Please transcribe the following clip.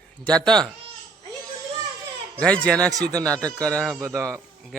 જાતા. ગાઈસ, જેનાક્ષી તો નાટક કરે હે બધો.